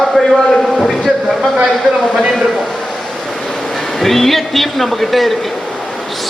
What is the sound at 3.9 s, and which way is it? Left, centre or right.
A man's voice, centre.